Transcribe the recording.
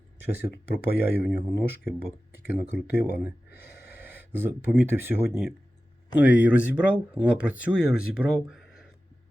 Зараз я тут пропаяю в нього ножки, бо тільки накрутив, а не помітив сьогодні. Ну, я її розібрав, вона працює, розібрав.